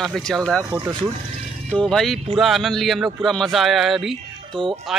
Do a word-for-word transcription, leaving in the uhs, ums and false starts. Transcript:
यहाँ पे चल रहा है फोटोशूट। तो भाई पूरा आनंद लिए हम लोग, पूरा मज़ा आया है अभी। तो।